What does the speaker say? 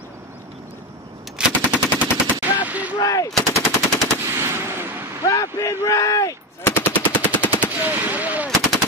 Rapid rate! Rapid rate!